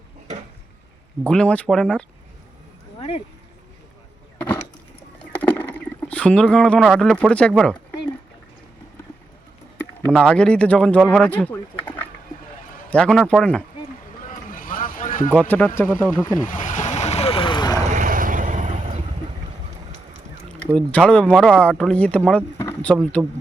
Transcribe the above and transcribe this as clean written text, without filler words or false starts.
গুলে মাছ পড়ে না আর? সুন্দর কাঁকড়া তোমার আটলে পড়েছে একবারও? মানে আগের ইতে যখন জল ভরা ছিল, এখন আর পড়ে না। গর্ত টর্ত কোথাও ঢুকে না? ওই ঝাড়ু মারো, আটলে ইয়েতে মারো সব তো।